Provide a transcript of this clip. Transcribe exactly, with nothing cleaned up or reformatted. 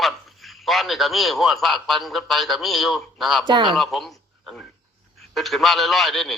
วดก้อนนี่ก็มีงวดฝากปันกันไปก็มีอยู่นะครับ จ้ะ ผมว่าผม คิดขึ้นมาลอยๆได้นี่